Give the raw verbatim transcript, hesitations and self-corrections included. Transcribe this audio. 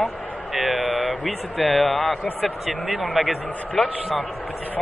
Et euh, oui, c'était un concept qui est né dans le magazine Splotch, c'est un petit.